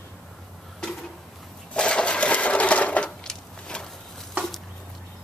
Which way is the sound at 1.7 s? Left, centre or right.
Centre.